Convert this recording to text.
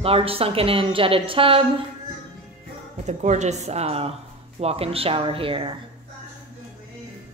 Large sunken in jetted tub with a gorgeous walk-in shower here.